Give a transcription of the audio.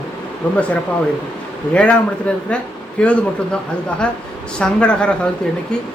ரொம்ப சிறப்பாக இருக்கும். 7ஆம் இடத்துல இருக்கிற கேது மட்டும்தான். அதுக்காக சங்கடகர சதுர்த்தி அன்னைக்கு.